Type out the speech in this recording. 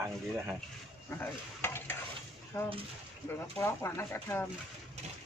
Ăn vậy đó hả? Ừ. Thơm, đường lót lót là nó sẽ thơm.